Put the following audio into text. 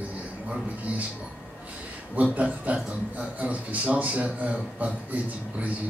Может быть, и не смог. Вот так он расписался под этим произведением.